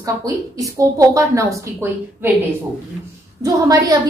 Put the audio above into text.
उसका कोई स्कोप होगा ना उसकी कोई वेटेज होगी। जो हमारी अभी।